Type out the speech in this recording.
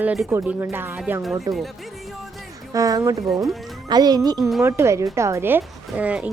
ഒരു കൊടിയും കൊണ്ട് ആദ്യം അങ്ങോട്ട് പോകും. അത് കഴിഞ്ഞ് ഇങ്ങോട്ട് വരും കേട്ടോ അവർ.